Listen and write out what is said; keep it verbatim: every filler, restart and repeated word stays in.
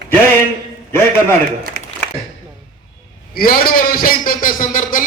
ಜೈ ಹಿಂದ್, ಜೈ ಕರ್ನಾಟಕ. ಎರಡೂವರೆ ವರ್ಷ ಇದ್ದಂತ ಸಂದರ್ಭದಲ್ಲಿ.